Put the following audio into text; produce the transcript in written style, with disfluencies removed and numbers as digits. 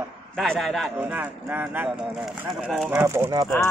ได้ได้ได้ ดูหน้า หน้ากระโปรง หน้าโปงหน้าโปง